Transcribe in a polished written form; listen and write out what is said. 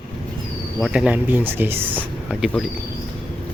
What an ambience, guys! അടിപൊളി.